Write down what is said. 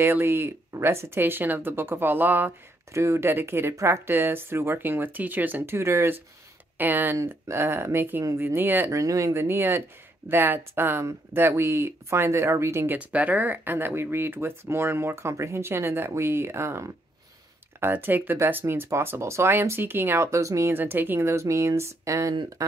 Daily recitation of the Book of Allah, through dedicated practice, through working with teachers and tutors, and making the niyat and renewing the niyat, that we find that our reading gets better, and that we read with more and more comprehension, and that we take the best means possible. So I am seeking out those means and taking those means, and